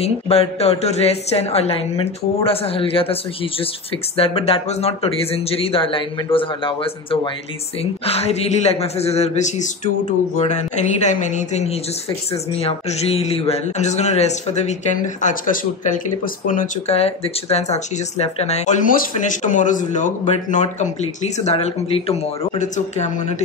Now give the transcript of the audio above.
But to rest and alignment thoda sa hal gaya tha, so he just fixed that. But that was not today's injury. The alignment was hala hua since a while, he's saying. I really like my physiotherapist. He's too, too good, and anytime anything, he just fixes me up really well. I'm just gonna rest for the weekend. Aaj ka shoot kal ke liye postpone ho chuka hai. Dikshita and Sakshi just left and I almost finished tomorrow's vlog, but not completely, so that I'll complete tomorrow. But it's okay, I'm gonna take